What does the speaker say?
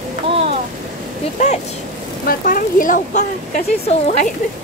Oh, you touch. Parang hilaw pa. Kasi so white.